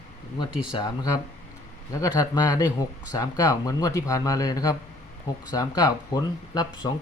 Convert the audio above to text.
งวดที่ 3 นะครับ แล้วก็ถัดมาได้ 639 เหมือนงวดที่ผ่านมาเลยนะครับ 639 ผลลัพธ์2